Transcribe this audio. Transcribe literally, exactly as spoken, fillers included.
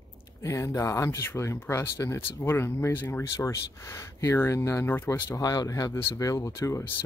And uh, I'm just really impressed, and it's what an amazing resource here in uh, Northwest Ohio to have this available to us.